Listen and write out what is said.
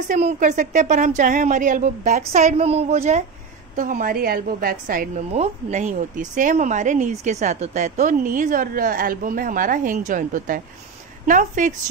से मूव कर सकते हैं, पर हम चाहें हमारी elbow back side में मूव हो जाए तो हमारी elbow back side में मूव नहीं होती। सेम हमारे नीज के साथ होता है, तो नीज और एल्बो में हमारा हिंज जॉइंट होता है। Now fix.